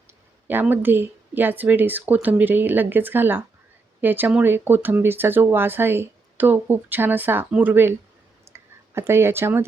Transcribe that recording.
यामध्ये याच वेळेस कोथिंबीरही लगेच घाला, याच्यामुळे कोथिंबीरचा जो वास आहे तो खूप छान असा मुरवेल. आता याच्यामध्ये.